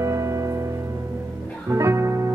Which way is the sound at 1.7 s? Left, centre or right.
Right.